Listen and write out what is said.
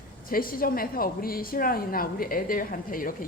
제 시점에서 우리 신랑이나 우리 애들한테 이렇게.